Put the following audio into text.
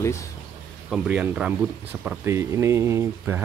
Pemberian rambut seperti ini.